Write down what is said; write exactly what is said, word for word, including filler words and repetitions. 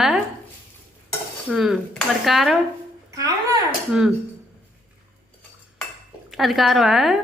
ఉమ్, మరి కారం? ఉమ్. అది కారమా?